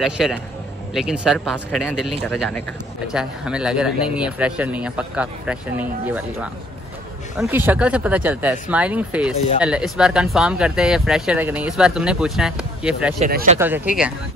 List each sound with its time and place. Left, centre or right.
0.0 s speech: centre
13.2 s speech: right
13.6 s speech: centre